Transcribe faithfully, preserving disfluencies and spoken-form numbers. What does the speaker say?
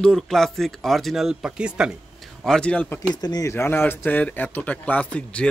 Classic original Pakistani, original Pakistani রানার্সের এতটা classic dress.